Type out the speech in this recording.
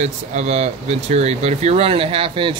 Of a Venturi. But if you're running a 1/2 inch